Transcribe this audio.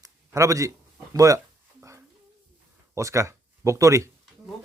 할아버지 뭐야? 오스카 목도리.